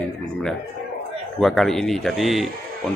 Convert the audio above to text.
Teman-teman ya. Dua kali ini. Jadi.